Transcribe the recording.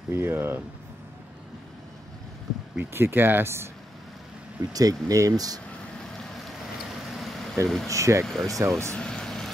We kick ass, we take names, and we check ourselves.